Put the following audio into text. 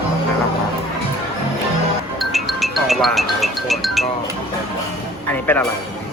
น่ารักมาก ของหวานนะทุกคนก็ อันนี้เป็นอะไร